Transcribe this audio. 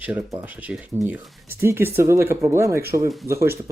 Черепашачих ніг. Стійкість — це велика проблема, якщо ви захочете.